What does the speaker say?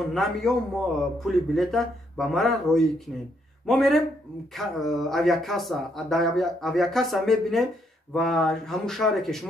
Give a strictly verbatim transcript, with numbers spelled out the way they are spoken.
Намиём, мо пули билета ба мара роӣ кунем. Мо мерем авиакасса, дар авиакасса мебинем ва ҳамун шаҳре ки шумо.